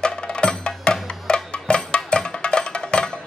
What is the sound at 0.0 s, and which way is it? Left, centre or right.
Music, left.